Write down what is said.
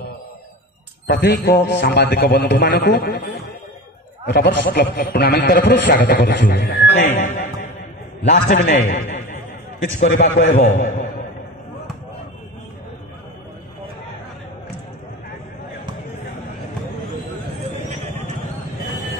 ପ୍ରତ୍ୟେକ ସାମ୍ବାଦିକ ବନ୍ଧୁମାନଙ୍କୁ robbers club tournament ତରଫରୁ ସ୍ୱାଗତ କରୁଛୁ। ଲାଷ୍ଟ ମିନିଟ୍ କିଛି କରିବାକୁ ହେବ।